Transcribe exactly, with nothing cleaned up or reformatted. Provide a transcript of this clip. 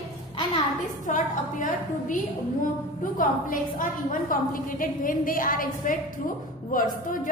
An artist thought appear to be too complex or even complicated when they are expressed through words. तो।